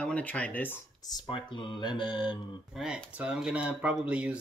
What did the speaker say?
I want to try this sparkling lemon. Alright, so I'm gonna probably use